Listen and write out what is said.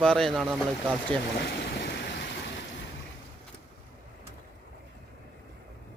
പാറ എന്നാണ് നമ്മൾ കാസ്റ്റ് ചെയ്യാൻ പോകുന്നത്.